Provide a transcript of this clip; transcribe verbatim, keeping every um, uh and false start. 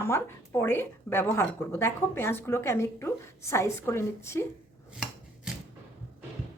আমার পরে ব্যবহার করব। দেখো, পেঁয়াজগুলোকে আমি একটু সাইজ করে নিচ্ছি।